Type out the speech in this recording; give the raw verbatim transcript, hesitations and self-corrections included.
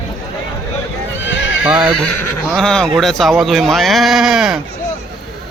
काय घो- हा हा घोड्याचा आवाज होय माय.